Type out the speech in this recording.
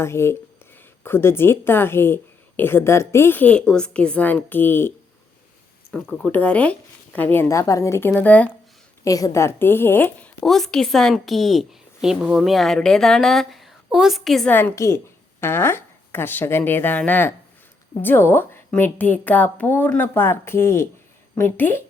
है, खुद जीता है, യഹ് ധർത്തി ഹേ ഉസ് കിസാൻ കി. നോക്കൂ കൂട്ടുകാരെ, കവി എന്താ പറഞ്ഞിരിക്കുന്നത്? യഹ് ധർത്തി ഹേ ഉസ് കിസാൻ കി. ഈ ഭൂമി ആരുടേതാണ്? ഉസ് കിസാൻ കി, ആ കർഷകന്റേതാണ്. ജോ മിഠി കാ പൂർണ്ണ പാർഖി, മിഠി.